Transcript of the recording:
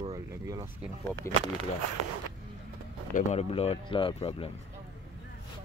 World, them yellow skin fucking people. Them are the blood clot problem.